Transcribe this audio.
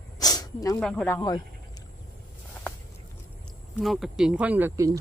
ยังแบงเขาดังเลย นกก็กินคนก็กิน